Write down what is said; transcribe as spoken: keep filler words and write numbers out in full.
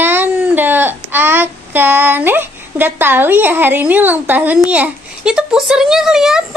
Doakan. Eh, nggak tahu ya hari ini ulang tahun ya. Itu pusernya kelihatan.